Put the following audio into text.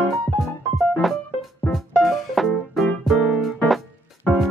(no speech)